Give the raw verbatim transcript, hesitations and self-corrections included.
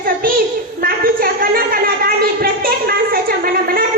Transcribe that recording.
बीज मातीच्या कणाकणात आणि प्रत्येक माणसाच्या मनामनात.